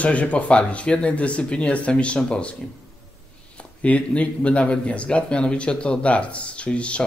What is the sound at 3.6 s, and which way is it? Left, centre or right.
Speech, left.